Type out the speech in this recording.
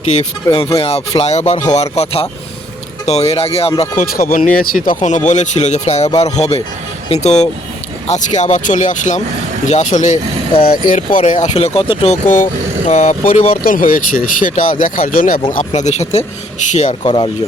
একটি ফ্লাইওভার হওয়ার কথা। তো এর আগে আমরা খোঁজ খবর নিয়েছি, তখনও বলেছিল যে ফ্লাইওভার হবে, কিন্তু আজকে আবার চলে আসলাম যে আসলে এরপরে আসলে কতটুকু পরিবর্তন হয়েছে সেটা দেখার জন্য এবং আপনাদের সাথে শেয়ার করার জন্য।